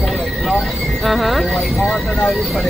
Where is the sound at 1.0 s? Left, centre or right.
Centre.